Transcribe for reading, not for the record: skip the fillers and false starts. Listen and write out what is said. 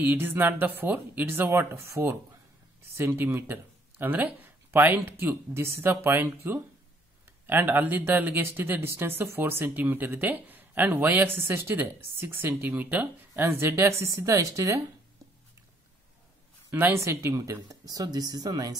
It is not the 4, it is a what? 4 centimeter. ಅಂದರೆ point Q, this is the point Q, and ಅಲ್ಲಿದ್ದ ಅಲ್ಲಿಗೆ ಎಷ್ಟಿದೆ distance? 4 centimetre ಇದೆ. And Y Axis ಎಷ್ಟಿದೆ? 6 centimeter. And Z axis ಇದ್ದ ಎಷ್ಟಿದೆ? 9 centimetre ಇದೆ. So this is the 9.